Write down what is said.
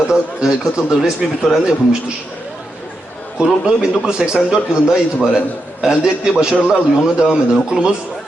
Katıldığı resmi bir törenle yapılmıştır. Kurulduğu 1984 yılından itibaren elde ettiği başarılarla yoluna devam eden okulumuz,